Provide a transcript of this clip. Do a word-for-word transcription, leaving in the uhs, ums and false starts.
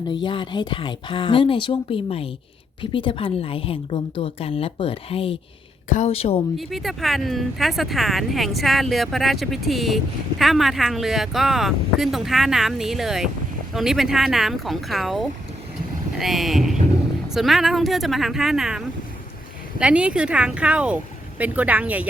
อนุญาตให้ถ่ายภาพ เนื่องในช่วงปีใหม่ พิพิธภัณฑ์หลายแห่งรวมตัวกันและเปิดให้เข้าชม พิพิธภัณฑสถานแห่งชาติเรือพระราชพิธี ถ้ามาทางเรือก็ขึ้นตรงท่าน้ำนี้เลย ตรงนี้เป็นท่าน้ำของเขา แหม ส่วนมากนักท่องเที่ยวจะมาทางท่าน้ำ และนี่คือทางเข้าเป็นโกดังใหญ่